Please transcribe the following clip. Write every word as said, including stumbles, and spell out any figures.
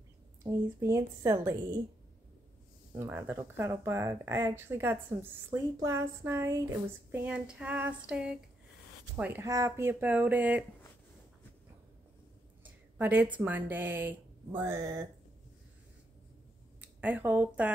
He's being silly. My little cuddle bug. I actually got some sleep last night. It was fantastic. Quite happy about it. But it's Monday. Bleh. I hope that